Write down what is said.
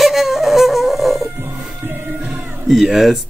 Yes.